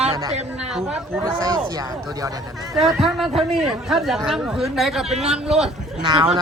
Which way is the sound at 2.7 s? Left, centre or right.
Centre.